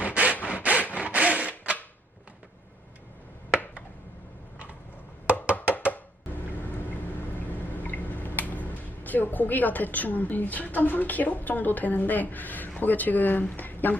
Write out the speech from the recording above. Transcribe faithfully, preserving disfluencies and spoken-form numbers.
지금 고기가 대충 칠 점 삼 킬로그램 정도 되는데 거기에 지금 양.